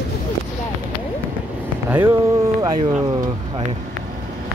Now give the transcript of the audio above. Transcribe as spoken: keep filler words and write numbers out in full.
आयो आयो आयो।